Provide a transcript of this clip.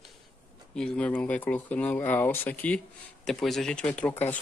E o meu irmão vai colocando a alça aqui. Depois a gente vai trocar.